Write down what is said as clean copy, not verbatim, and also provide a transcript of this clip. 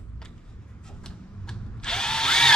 (no speech)